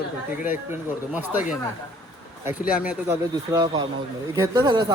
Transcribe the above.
तिकडे एक्सप्लेन करतो. मस्त गेम आहे. ॲक्च्युली आम्ही आता चाललोय दुसरा फार्म हाऊसमध्ये. घेतलं सगळं.